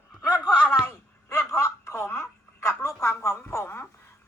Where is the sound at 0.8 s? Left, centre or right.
Left.